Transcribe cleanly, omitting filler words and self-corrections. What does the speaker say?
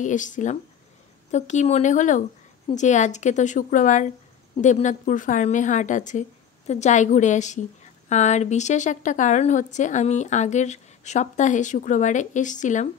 এসছিলাম। তো কি মনে হলো যে আজকে তো শুক্রবার, দেবনাথপুর ফার্মে হাট আছে, তো যাই ঘুরে আসি। আর বিশেষ একটা কারণ হচ্ছে আমি আগের সপ্তাহে শুক্রবারে এসছিলাম।